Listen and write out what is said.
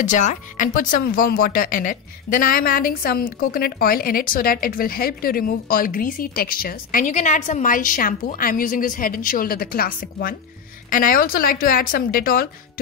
Jar and put some warm water in it. Then I am adding some coconut oil in it so that it will help to remove all greasy textures. And you can add some mild shampoo. I am using this Head and Shoulder, the classic one. And I also like to add some Dettol.